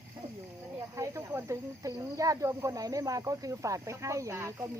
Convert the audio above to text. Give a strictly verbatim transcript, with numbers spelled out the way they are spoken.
ให้อยู่ให้ทุกคนถึงถึงญาติโยมคนไหนไม่มาก็คือฝากไปให้อย่างนี้ก็มี